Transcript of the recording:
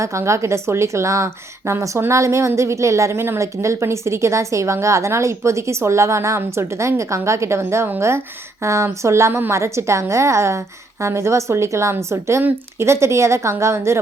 கங்கா கிட்ட சொல்லிக்கலாம், நம்ம சொன்னாலுமே வந்து வீட்டில் எல்லாருமே நம்மளை கிண்டல் பண்ணி சிரிக்க தான் செய்வாங்க, அதனால் இப்போதைக்கு சொல்ல வேணாம் அப்படின்னு சொல்லிட்டு தான் இங்கே கங்கா கிட்ட வந்து அவங்க சொல்லாமல் மறைச்சிட்டாங்க. மெதுவாக சொல்லிக்கலாம் அப்படின்னு சொல்லிட்டு. இதை தெரியாத கங்கா வந்து.